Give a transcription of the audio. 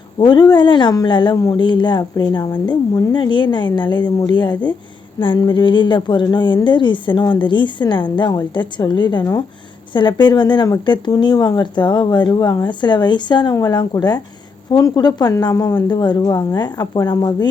ஒருவேளை நம்மளால் முடியல அப்படின்னா வந்து முன்னாடியே நான் என்னால் இது முடியாது, நான் இந்த மாதிரி வெளியில் போகிறேனோ எந்த ரீசனோ அந்த ரீசனை வந்து அவங்கள்ட்ட சொல்லிடணும். சில பேர் வந்து நம்மக்கிட்ட துணி வாங்குறதுக்காக வருவாங்க. சில வயசானவங்களாம் கூட ஃபோன் கூட பண்ணாமல் வந்து வருவாங்க. அப்போது நம்ம.